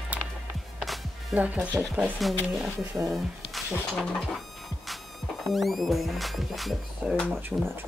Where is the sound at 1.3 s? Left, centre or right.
Right.